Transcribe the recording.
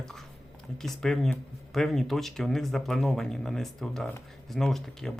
Якісь певні точки у них заплановані нанести удар. І знову ж таки, я